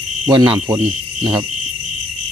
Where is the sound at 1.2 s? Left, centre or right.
Centre.